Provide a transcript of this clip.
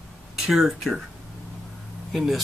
Character in this.